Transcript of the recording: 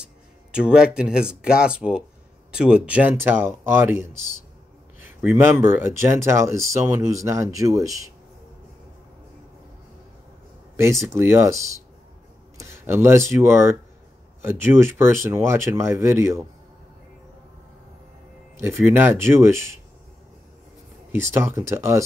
Directing his gospel to a Gentile audience. Remember, a Gentile is someone who's non-Jewish. Basically us. Unless you are a Jewish person watching my video. If you're not Jewish, he's talking to us.